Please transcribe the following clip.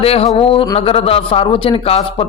ದೇಹವು ನಗರದ ಸಾರ್ವಜನಿಕ ಆಸ್ಪತ್ರೆ.